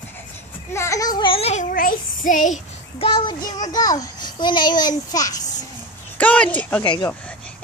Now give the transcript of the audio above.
Nana, when I race, say, go, Adira, go. When I run fast. Go, okay, go.